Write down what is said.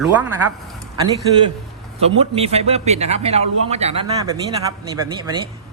ล้วงนะครับ อันนี้คือสมมุติมีไฟเบอร์ปิดนะครับ ให้เราล้วงมาจากด้านหน้าแบบนี้นะครับ นี่แบบนี้แบบนี้